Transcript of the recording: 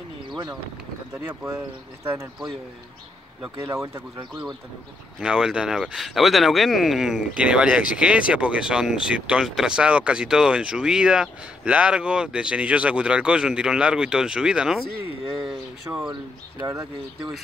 Y bueno, me encantaría poder estar en el podio de lo que es la Vuelta a Cutral Có y Vuelta a Neuquén. La Vuelta a Neuquén. La Vuelta a Neuquén tiene varias exigencias porque son trazados casi todos en subida, largos, de Senillosa a Cutral Có es un tirón largo y todo en subida, ¿no? Sí, yo la verdad que tengo